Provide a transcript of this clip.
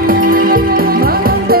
มาตั้งแต่